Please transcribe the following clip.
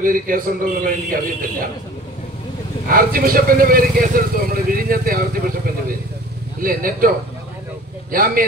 പേര് കേസുണ്ടോ എന്നുള്ളത് എനിക്കറിയത്തില്ല. ആർച്ച് ബിഷപ്പിന്റെ പേര് കേസെടുത്തു, നമ്മുടെ വിഴിഞ്ഞത്തെ ആർച്ച് ബിഷപ്പിന്റെ പേര് അല്ലേ? നെറ്റോ ജാമ്യ.